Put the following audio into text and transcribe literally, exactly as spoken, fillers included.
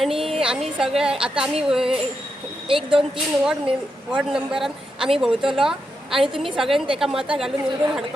आनी आमी सगळे आतां आमी एक दोन तीन वॉर्ड वॉर्ड नंबरान आमी भोंवतलो आनी तुमी सगळ्यांनी तेका मतां घालून निवडून हाडपा.